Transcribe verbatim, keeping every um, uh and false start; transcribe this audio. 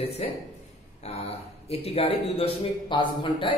একটি গাড়ি দুই দশমিক পাঁচ ঘন্টায়।